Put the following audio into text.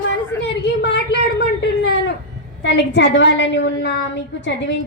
మనసుని ఎరిగి మాట్లాడమంటున్నాను. తనకి చదవాలని ఉన్నా మీకు.